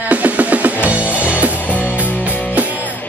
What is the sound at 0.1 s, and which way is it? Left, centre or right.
Music, right.